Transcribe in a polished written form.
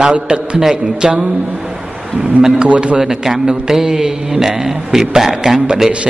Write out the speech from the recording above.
ដោយទឹកភ្នែកអញ្ចឹង មិនគួរធ្វើនៅកម្មនោះទេណា។ វិបាកាំងបដិ។